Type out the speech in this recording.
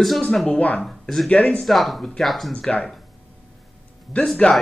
Resource number 1 is a Getting Started with Capsens guide. This guide